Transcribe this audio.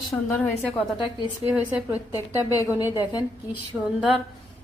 সুন্দর হয়েছে, কতটা ক্রিস্পি হয়েছে প্রত্যেকটা বেগুনি দেখেন কি সুন্দর।